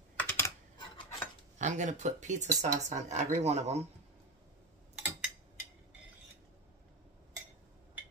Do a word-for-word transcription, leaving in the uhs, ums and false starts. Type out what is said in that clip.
I'm gonna put pizza sauce on every one of them.